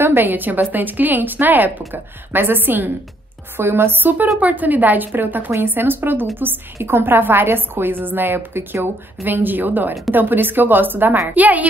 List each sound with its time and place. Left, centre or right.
0.0 s a woman's voice: right